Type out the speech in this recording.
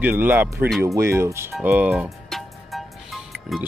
Get a lot prettier welds. You can